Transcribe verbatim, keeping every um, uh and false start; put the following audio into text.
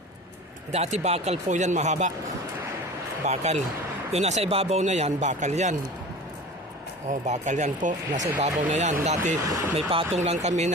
Dati bakal po yan, mahaba. Bakal. Yung nasa ibabaw na yan, bakal yan. Oh, bakal yan po. Nasa ibabaw na yan. Dati may patong lang kami.